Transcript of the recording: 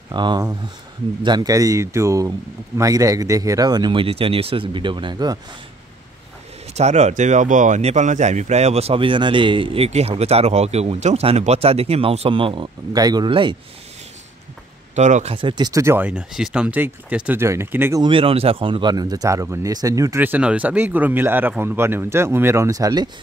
जानकारी त्यो मागिरहेको देखेर अनि मैले चाहिँ अनि यसो भिडियो बनाएको। चारोहरू चाहिँ अब नेपालमा चाहिँ हामी प्रायः अब सबैजनाले एकै खालको चारो खुवाएको हुन्छौँ, सानो बच्चादेखि माउसम्म गाई गोरुलाई। तर खास गरी त्यस्तो चाहिँ होइन, सिस्टम चाहिँ त्यस्तो चाहिँ होइन, किनकि उमेर अनुसार खुवाउनु पर्ने हुन्छ चारो पनि। यसरी न्युट्रिसनहरू सबै कुरो मिलाएर खुवाउनु पर्ने हुन्छ उमेर अनुसारले।